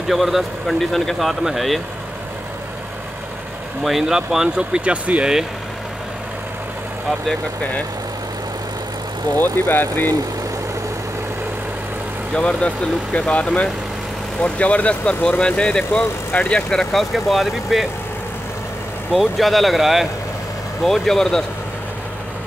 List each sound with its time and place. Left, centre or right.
0.1 s speech: centre
3.8 s speech: centre; by 5.3 s right
9.4 s speech: left
12.4 s speech: centre
16.7 s speech: centre
19.1 s speech: centre